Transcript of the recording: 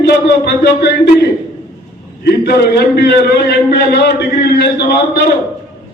ప్రతి ఒక్క ఇంటికి ఇద్దరు ఎంబీఏలు, ఎంఏలు, డిగ్రీలు చేసిన వారు ఉన్నారు.